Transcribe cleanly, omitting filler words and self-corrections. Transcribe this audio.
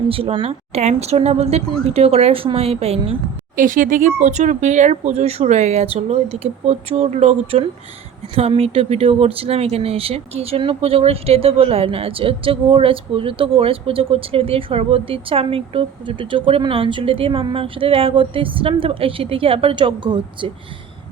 ছিল না, টাইম ছিল না বলতে ভিডিও করার সময় পাইনি। এসে দেখি প্রচুর ভিড় আর পুজো শুরু হয়ে গেছিলো। এদিকে প্রচুর লোকজন। তো আমি একটু ভিডিও করছিলাম এখানে এসে। কী জন্য পুজো করে সেটাই তো বলা হয় না। আজ হচ্ছে গৌরাজ পুজো, তো গৌরাজ পুজো করছিলাম, এদিকে শরবত দিচ্ছে। আমি একটু পুজো টুজো করে মানে অঞ্জলি দিয়ে মাম্মার সাথে দেখা করতে এসেছিলাম। তো এসে দেখি আবার যজ্ঞ হচ্ছে।